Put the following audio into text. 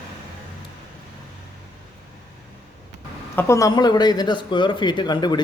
അപ്പോൾ നമ്മളിവിടെ ഇതിന്റെ സ്ക്വയർ ഫീറ്റ് കണ്ടുപിടിച്ചു.